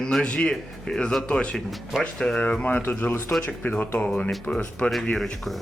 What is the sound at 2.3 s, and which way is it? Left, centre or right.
Speech, left.